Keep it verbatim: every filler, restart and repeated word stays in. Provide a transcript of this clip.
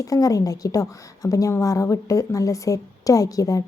Chicken കറി ഉണ്ടാക്കി കേട്ടോ. അപ്പം ഞാൻ വറവിട്ട് നല്ല സെറ്റാക്കിയതാണ്.